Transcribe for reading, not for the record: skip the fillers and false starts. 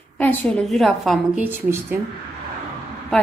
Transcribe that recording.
Ben şöyle zürafamı geçmiştim.